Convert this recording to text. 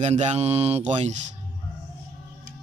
Magandang coins.